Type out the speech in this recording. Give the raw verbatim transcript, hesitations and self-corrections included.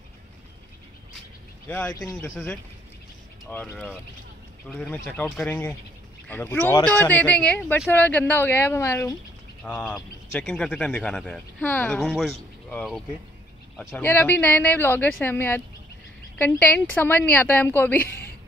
Yeah, I think this is it. और uh, थोड़ी देर में चेकआउट करेंगे, अगर कुछ और अच्छा रूम टूर दे निकल- देंगे, बट थोड़ा गंदा हो गया है अब हमारा रूम। हाँ, चेक इन करते टाइम दिखाना था यार। हाँ। मतलब room was okay, अच्छा रूम था। यार, अभी नए नए व्लॉगर्स हैं हम यार, कंटेंट समझ नहीं आता है हमको अभी।